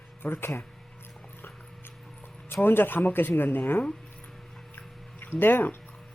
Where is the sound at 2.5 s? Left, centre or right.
Left.